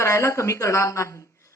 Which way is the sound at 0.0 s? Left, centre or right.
Left.